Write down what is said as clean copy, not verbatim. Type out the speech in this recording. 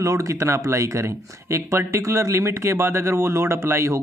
Load कितना apply करें। एक पर्टिकुलर लिमिट के बाद अगर वो लोड अप्लाई हो।